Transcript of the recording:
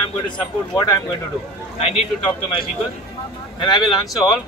I'm going to support, what I'm going to do. I need to talk to my people and I will answer all.